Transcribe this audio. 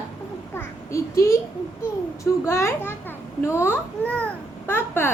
Eating sugar no papa.